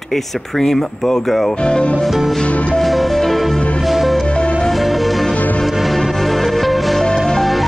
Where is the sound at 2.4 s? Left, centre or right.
Left.